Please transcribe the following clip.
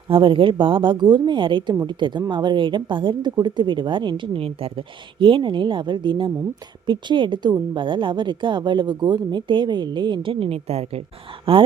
அவர்கள் பாபா கோதுமை அரைத்து முடித்ததும் அவர்களிடம் பகிர்ந்து கொடுத்து விடுவார் என்று நினைத்தார்கள். ஏனெனில் அவர் தினமும் பிச்சை எடுத்து உண்பதால் அவருக்கு அவ்வளவு கோதுமை தேவையில்லை என்று நினைத்தார்கள்.